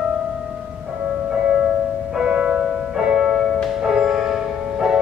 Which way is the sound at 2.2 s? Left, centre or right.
Right.